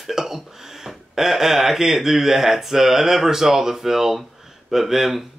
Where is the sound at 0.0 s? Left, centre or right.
Centre.